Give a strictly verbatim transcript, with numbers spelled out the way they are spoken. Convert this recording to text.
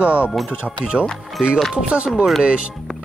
가 먼저 잡히죠. 여기가 톱사슴벌레.